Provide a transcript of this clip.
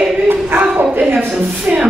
I hope they have some film.